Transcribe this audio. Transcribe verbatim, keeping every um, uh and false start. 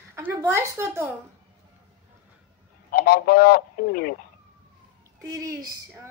আপনার বয়স কত? আমার বয়স তিরিশ। তিরিশ।